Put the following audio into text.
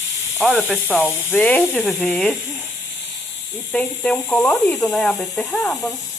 Olha, pessoal, verde, verde. E tem que ter um colorido, né? A beterraba.